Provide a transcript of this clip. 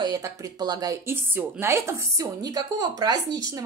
я так предполагаю, и все. На этом все. Никакого праздничного.